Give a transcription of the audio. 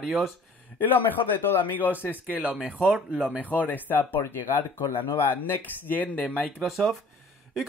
Y lo mejor de todo, amigos, es que lo mejor está por llegar con la nueva Next Gen de Microsoft. Y